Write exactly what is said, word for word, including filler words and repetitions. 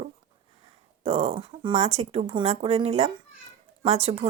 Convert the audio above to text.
তো মাছ একটু ভুনা করে নিলাম। মাছ ভুনা।